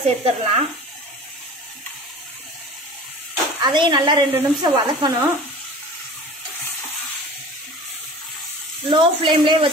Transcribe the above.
சேர்த்துடலாம். அதையும் நல்லா 2 நிமிஷம் வதக்கணும். லோ ஃப்ளேம்லேயே.